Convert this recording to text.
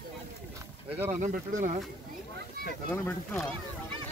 అయ్యగారు అన్నం పెట్టుడేనా? అన్నం పెట్టిస్తున్నా?